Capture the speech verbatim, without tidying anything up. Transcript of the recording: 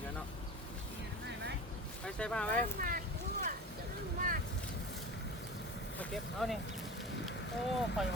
เนาะ ไปใส่ผ้าไว้ ไปเก็บเอานี่ โอ้ข่อย